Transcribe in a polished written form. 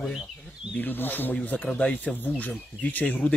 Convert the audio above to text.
Біль у душу мою закрадається вужем, відчай груди.